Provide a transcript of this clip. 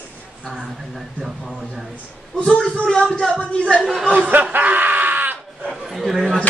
I'd like to apologize. Oh, sorry, sorry, I'm Japanese. I don't know. Thank you very much.